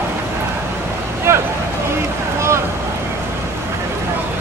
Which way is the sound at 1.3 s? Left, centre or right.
Right.